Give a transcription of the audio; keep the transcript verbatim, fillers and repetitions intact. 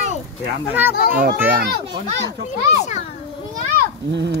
ប្រាំដែរ អឺប្រាំ។ អូនេះខ្ញុំជប់។ អឺ។